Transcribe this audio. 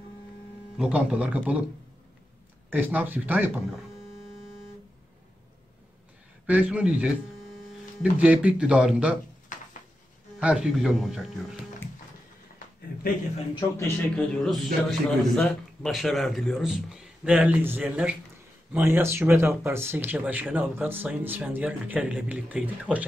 Lokantalar kapalı. Esnaf siftah yapamıyor. Ve şunu diyeceğiz. Bir CHP iktidarında her şey güzel olacak diyoruz. Peki efendim, çok teşekkür ediyoruz. Çalışmalarınızda başarılar diliyoruz. Değerli izleyenler, Manyas Cumhuriyet Halk Partisi İlçe Başkanı Avukat Sayın İsfendiyar Ülker ile birlikteydik. Hoşça